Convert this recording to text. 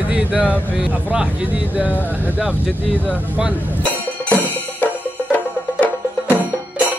جديدة، بأفراح جديدة، أهداف جديدة، فن.